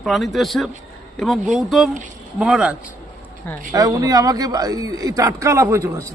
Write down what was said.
প্রাণিত এসে এবং গৌতম মহারাজ, উনি আমাকে এই টাটকা লাভ হয়েছে ওনার সাথে।